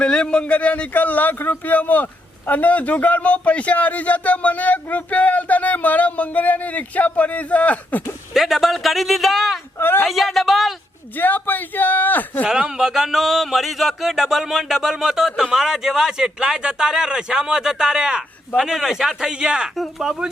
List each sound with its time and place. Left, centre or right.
0.0 s a man's voice: centre
8.3 s speech: centre
9.7 s speech: left
10.1 s speech: centre
11.2 s a man's voice: left
12.5 s speech: centre